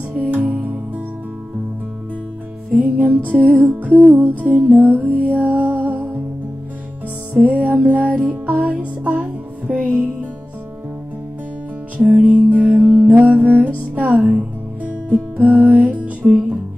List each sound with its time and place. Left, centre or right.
0.3 s music: right
2.7 s music: right
7.4 s music: right
12.0 s music: right